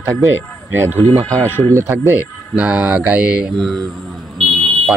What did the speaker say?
থাকবে, ধুলি মাখা শরীরে থাকবে, না গায়ে।